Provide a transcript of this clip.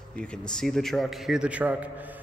You can see the truck, hear the truck.